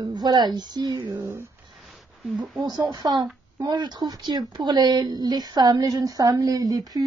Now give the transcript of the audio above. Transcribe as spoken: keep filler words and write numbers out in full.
Voilà, ici, euh, on s'en, enfin, moi je trouve que pour les, les femmes, les jeunes femmes, les, les plus